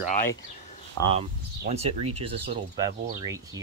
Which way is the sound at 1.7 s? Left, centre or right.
Right.